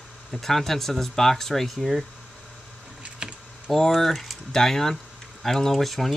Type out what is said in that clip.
The contents of this box right here, or Daion. I don't know which one.